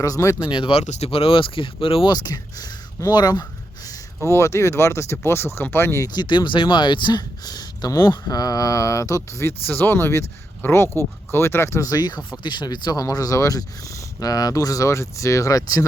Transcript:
Розмитнення, від вартості перевозки морем. Вот, і від вартості послуг компаній, які тим займаються. Тому тут від сезону, від року, коли трактор заїхав, фактично від цього може залежить, дуже залежить грати ціна.